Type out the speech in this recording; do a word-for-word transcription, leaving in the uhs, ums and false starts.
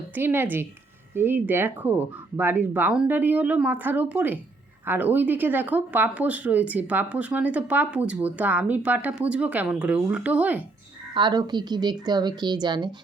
সত্যি ম্যাজিক। এই দেখো, বাড়ির বাউন্ডারি হলো মাথার ওপরে, আর ওই দিকে দেখো পাপোশ রয়েছে। পাপোশ মানে তো পা পুছবো, তা আমি পাটা পুছবো কেমন করে, উল্টো হয়ে? আরও কী কী দেখতে হবে কে জানে।